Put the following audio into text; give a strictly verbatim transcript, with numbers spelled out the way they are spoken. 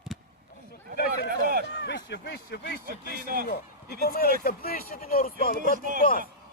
Цепляйся, Руслан. Вище, вище, вище, ближче до нього. І помилиться, ближче до нього, Руслан, обратний пас.